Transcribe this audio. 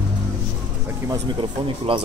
Aqui mais um microfone que o Lázaro.